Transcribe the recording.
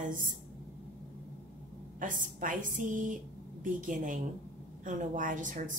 As a spicy beginning. I don't know why I just heard